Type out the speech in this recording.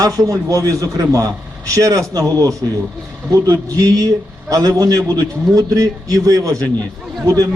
Нашому Львові, зокрема. Ще раз наголошую, будуть дії, але вони будуть мудрі і виважені. Буде.